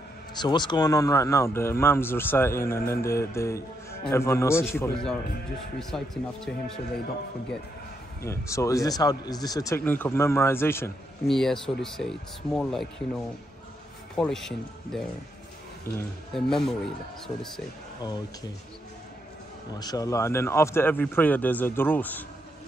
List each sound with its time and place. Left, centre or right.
0.3 s a man's voice: centre
8.3 s a man's voice: centre
19.8 s speech: centre